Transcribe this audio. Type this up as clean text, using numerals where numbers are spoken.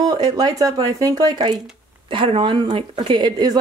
It lights up, but I think like I had it on, like, okay, it is.